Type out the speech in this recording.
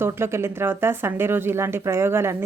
తోటలోకి వెళ్ళిన తర్వాత సండే రోజు ఇలాంటి ప్రయోగాలు అన్నీ.